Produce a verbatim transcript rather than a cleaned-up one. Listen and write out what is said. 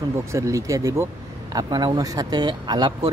বক্সে লিখে দেব, আপনারা ওনার সাথে আলাপ করে।